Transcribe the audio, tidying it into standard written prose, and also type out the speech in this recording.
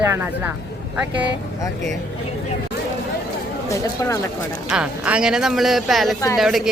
കാണാം. Okay. Okay. എപ്പോഴാണ് റെക്കോർഡാ? ആ, അങ്ങനെ നമ്മള് പാലസിന്റെ അവിടേക്ക്.